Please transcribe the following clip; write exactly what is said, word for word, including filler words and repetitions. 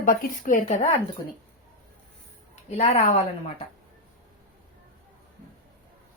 Bucket square కదా, అందుకుని ఇలా రావాలన్నమాట.